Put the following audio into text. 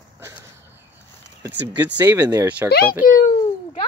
That's some good saving there, Shark Thank Puppet. you.